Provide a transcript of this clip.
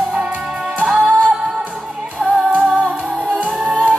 아프게 하는.